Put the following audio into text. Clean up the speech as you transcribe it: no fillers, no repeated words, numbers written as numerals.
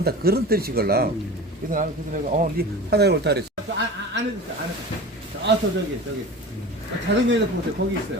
그런 뜻이걸라. 그래서 나는 그래서 내가 네 사장이 옳다 그랬어. 안 해도 안 해도. 아, 저기. 자전거에다 보세요. 거기 있어요.